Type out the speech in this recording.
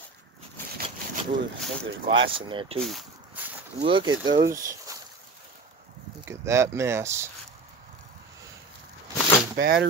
Ooh, I think there's glass in there too. Look at those. Look at that mess. There's battery.